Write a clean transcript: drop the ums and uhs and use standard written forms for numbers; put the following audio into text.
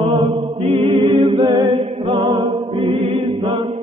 Αυτή δε γραφήσα.